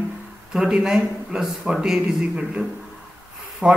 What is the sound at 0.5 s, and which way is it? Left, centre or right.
A man's voice, centre.